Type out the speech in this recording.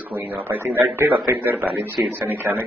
Going up, I think that did affect their balance sheets અને ક્યાં.